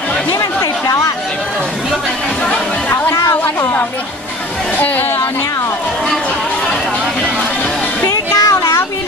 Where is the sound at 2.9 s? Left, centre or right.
Left.